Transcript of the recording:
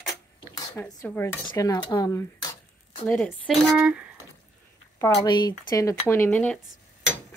Alright, so we're just gonna let it simmer probably 10 to 20 minutes.